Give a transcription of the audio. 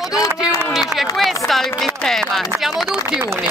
Tutti unici, e questo è il tema, siamo tutti unici.